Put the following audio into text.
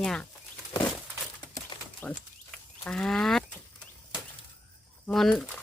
ยาก คน ปาด มัน